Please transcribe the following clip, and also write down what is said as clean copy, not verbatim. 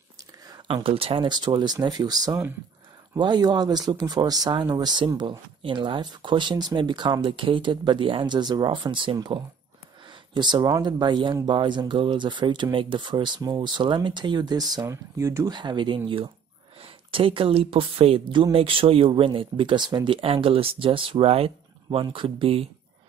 Uncle Tanex told his nephew, "Son, why are you always looking for a sign or a symbol? In life, questions may be complicated, but the answers are often simple. You're surrounded by young boys and girls afraid to make the first move, so let me tell you this, son, you do have it in you. Take a leap of faith, do make sure you win it, because when the angle is just right, one could be."